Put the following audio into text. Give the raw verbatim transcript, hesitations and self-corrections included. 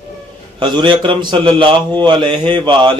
हजूर अकरम सल्लल्लाहु अलैहि।